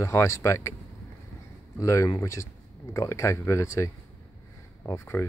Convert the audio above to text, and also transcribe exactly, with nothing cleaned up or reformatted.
A high spec loom which has got the capability of cruise.